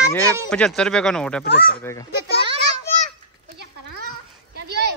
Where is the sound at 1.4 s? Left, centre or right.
Left.